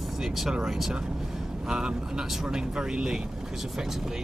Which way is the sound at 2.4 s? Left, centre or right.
Centre.